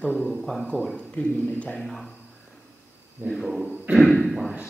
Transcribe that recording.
สู้ความโกรธที่มีในใจเรา Therefore, when I